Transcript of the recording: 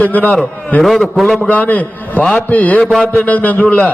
చెందినారు. ఈ రోజు కులం గాని పార్టీ ఏ పార్టీ అనేది మేము చూడలే.